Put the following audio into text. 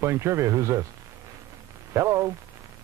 Playing trivia. Who's this? Hello.